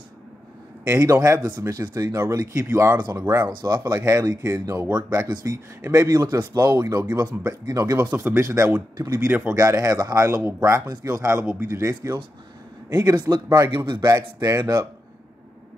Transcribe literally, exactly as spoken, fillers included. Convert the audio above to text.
And he don't have the submissions to, you know, really keep you honest on the ground. So I feel like Hadley can, you know, work back to his feet and maybe look to explode, you know, give up some, you know, give up some submission that would typically be there for a guy that has a high level grappling skills, high level B J J skills. And he could just look by, give up his back, stand up.